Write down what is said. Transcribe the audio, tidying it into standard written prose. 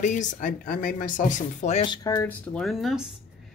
I made myself some flashcards to learn this.